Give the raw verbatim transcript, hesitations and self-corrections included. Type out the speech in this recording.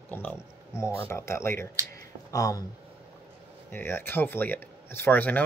We'll know more about that later. Um, yeah, hopefully, as far as I know.